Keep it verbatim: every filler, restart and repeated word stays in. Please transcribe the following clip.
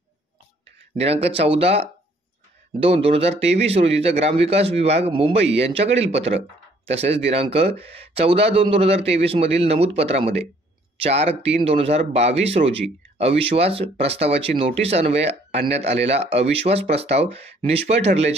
दिनांक चौदा दोन दोन हजार तेवीस रोजीचं ग्रामविकास विभाग मुंबई यांच्याकडील पत्र, तसेच दिनांक चौदा दोन दोन हजार तेवीसमधील नमूद पत्रामध्ये चार तीन दोन हजार बावीस रोजी अविश्वास प्रस्तावाची नोटीस अन्वये आणण्यात आलेला अविश्वास प्रस्ताव निष्फळ ठरल्याचे.